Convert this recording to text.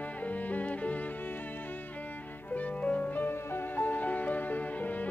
(no speech)